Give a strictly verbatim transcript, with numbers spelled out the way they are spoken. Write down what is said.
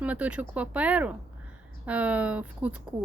Шматочок паперу е, в кутку.